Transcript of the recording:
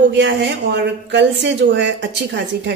हो गया है और कल से जो है अच्छी खासी ठंड।